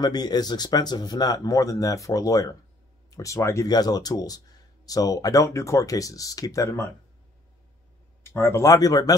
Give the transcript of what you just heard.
To be as expensive, if not more than that, for a lawyer, which is why I give you guys all the tools. So I don't do court cases. Keep that in mind. All right, but a lot of people are messing